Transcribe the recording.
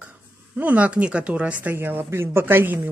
Ну, на окне, которая стояла. Блин, боковины.